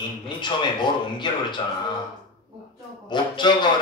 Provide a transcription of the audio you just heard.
맨 처음에 뭘 옮기라고 그랬잖아. 목적어. 목적어.